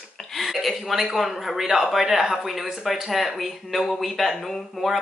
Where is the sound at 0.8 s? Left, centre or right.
Centre.